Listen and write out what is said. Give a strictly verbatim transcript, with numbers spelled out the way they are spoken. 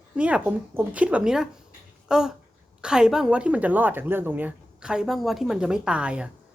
เนี่ยผมผมคิดแบบนี้นะ เออ ใครบ้างวะที่มันจะรอดจากเรื่องตรงเนี้ย ใครบ้างวะที่มันจะไม่ตายอ่ะ